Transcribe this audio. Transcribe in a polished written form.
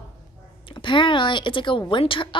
Apparently, it's like a winter